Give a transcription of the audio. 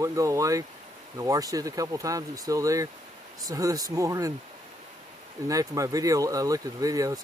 Wouldn't go away. And I washed it a couple times, it's still there. So this morning, and after my video, I looked at the video, it's